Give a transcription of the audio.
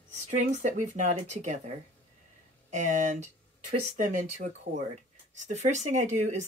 Strings that we've knotted together and twist them into a cord. So the first thing I do is